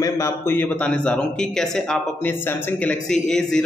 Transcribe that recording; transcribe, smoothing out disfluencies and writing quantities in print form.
मैं आपको ये बताने जा रहा हूँ कि कैसे आप अपने Samsung Galaxy A0